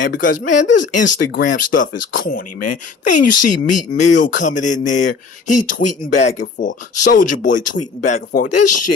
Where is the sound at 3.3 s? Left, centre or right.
Left.